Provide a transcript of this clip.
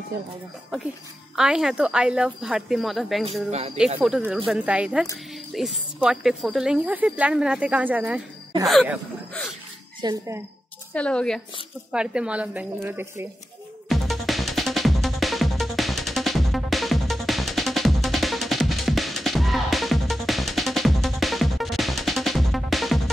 Okay, आए हैं तो I love Bharti mall of Bengaluru, एक फ़ोटो ज़रूर बनता है इधर, तो इस स्पॉट पे एक फ़ोटो लेंगे और फिर प्लान बनाते कहाँ जाना है। चलते हैं, चलो हो गया, भारतीय मॉल ऑफ बेंगलुरु देख लिया।